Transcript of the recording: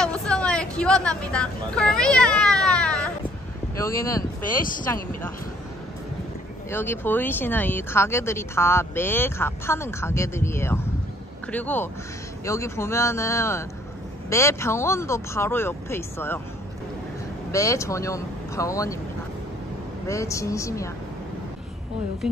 우승을 기원합니다. 코리아! 여기는 매시장입니다. 여기 보이시는 이 가게들이 다 매 파는 가게들이에요. 그리고 여기 보면은 매 병원도 바로 옆에 있어요. 매 전용 병원입니다. 매 진심이야. 여기.